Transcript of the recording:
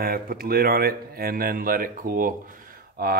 Put the lid on it and then let it cool.